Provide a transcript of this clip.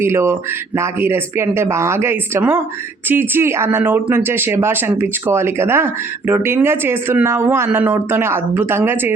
నాకు ఈ రెసిపీ అంటే బాగా ఇష్టము. చీచీ అన్న నోటి నుంచే శభాష్ అనిపించుకోవాలి కదా. రొటీన్గా చేస్తున్నావు అన్న నోటితోనే అద్భుతంగా.